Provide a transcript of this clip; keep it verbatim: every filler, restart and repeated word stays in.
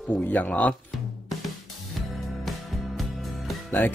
不一样了啊。来。